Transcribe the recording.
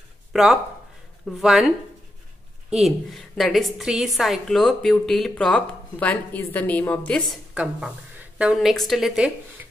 Prop 1 ene, that is 3 cyclobutyl prop 1 is the name of this compound. Now next लेते.